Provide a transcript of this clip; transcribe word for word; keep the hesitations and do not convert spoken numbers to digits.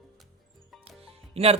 ഇനി അടുത്ത.